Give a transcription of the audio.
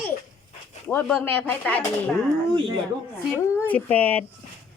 โอ้ยเบิ่งแน่ไผตาดี อุ้ยเดี๋ยวดู 18